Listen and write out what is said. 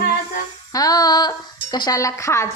हो, कशाला खाच.